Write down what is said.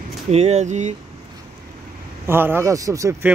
ये है जी हारा का सबसे फेमस।